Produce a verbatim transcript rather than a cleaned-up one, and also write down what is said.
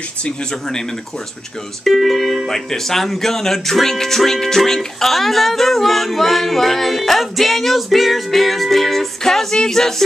You should sing his or her name in the chorus, which goes like this. I'm gonna drink, drink, drink another one, one, one of Daniel's beers, beers, beers, 'cause he's a